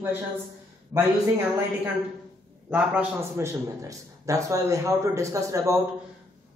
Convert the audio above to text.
Equations by using analytic and Laplace transformation methods. That's why we have to discuss about.